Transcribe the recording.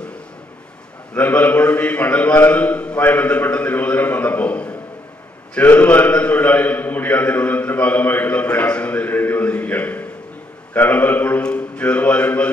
എന്നാൽ പലപ്പോഴും ഈ മണൽവാരലുമായി ബന്ധപ്പെട്ട നിരോധനം വന്നപ്പോൾ ചേറുവാരുന്ന തൊഴിലാളികൾക്ക് കൂടി ആ നിരോധനത്തിന്റെ ഭാഗമായിട്ടുള്ള പ്രയാസങ്ങൾ നേരിടേണ്ടി വന്നിരിക്കുകയാണ്. കാരണം പലപ്പോഴും ചേറുവാരുമ്പോൾ.